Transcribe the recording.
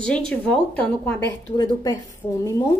Gente, voltando com a abertura do perfume Mon.